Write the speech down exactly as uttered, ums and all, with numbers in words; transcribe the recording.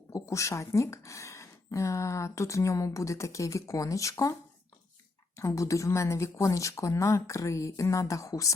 Кукушатник. Тут в ньому буде таке віконечко. Будуть в мене віконечко на кри... на даху.